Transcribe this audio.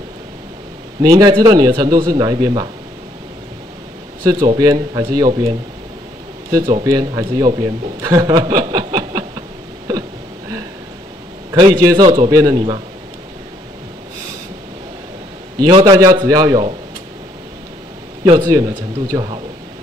你应该知道你的程度是哪一边吧？是左边还是右边？是左边还是右边？可以接受左边的你吗？以后大家只要有幼稚园的程度就好了。